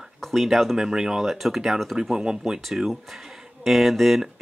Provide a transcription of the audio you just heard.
Cleaned out the memory and all that, took it down to 3.1.2, and then